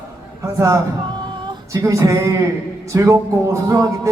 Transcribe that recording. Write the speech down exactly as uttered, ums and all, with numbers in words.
항상 지금이 제일 즐겁고 소중하기 때문에.